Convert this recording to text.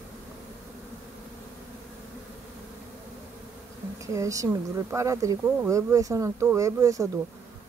이렇게 열심히 물을 빨아들이고 외부에서는 또 외부에서도.